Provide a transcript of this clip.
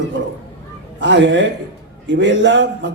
இருக்கிறோம். ஆக இவையெல்லாம்.